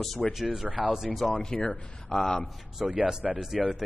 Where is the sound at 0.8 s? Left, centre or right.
Centre.